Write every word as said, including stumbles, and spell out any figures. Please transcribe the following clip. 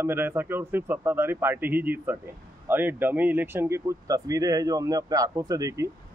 में रह सके और सिर्फ सत्ताधारी पार्टी ही जीत सके। और ये डमी इलेक्शन की कुछ तस्वीरें हैं जो हमने अपने आंखों से देखी।